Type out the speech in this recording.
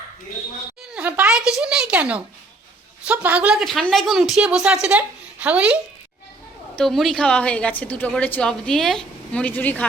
পায়ে কিছু নেই কেন? সব পাগুলাকে ঠান্ডায় কোন উঠিয়ে বসে আছে দেখ হাগরি। তো মুড়ি খাওয়া হয়ে গেছে, দুটো করে চপ দিয়ে মুড়ি টুড়ি খাওয়া।